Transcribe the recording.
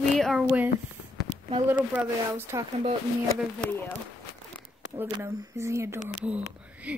We are with my little brother I was talking about in the other video. Look at him. Isn't he adorable?